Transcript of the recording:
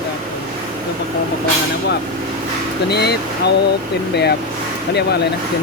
เพื่อประคองประคองนะว่า ตัวนี้เอาเป็นแบบเขาเรียกว่าอะไรนะเป็น